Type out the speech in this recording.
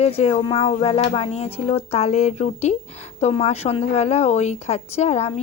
যে ও মা ওবেলা বানিয়েছিল তালের রুটি, তো মা সন্ধ্যাবেলা ওই খাচ্ছে, আর আমি।